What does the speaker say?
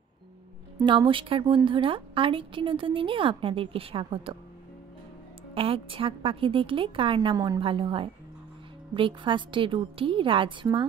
নমস্কার বন্ধুরা, আরেকটি নতুন দিনে আপনাদেরকে স্বাগত। এক ঝাঁক পাখি দেখলে কার না মন ভালো হয়। ব্রেকফাস্টে রুটি, রাজমা।